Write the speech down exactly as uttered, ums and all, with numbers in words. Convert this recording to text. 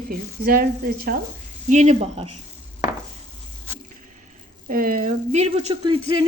Zerdeçal, yeni bahar. Ee, bir buçuk litrenin.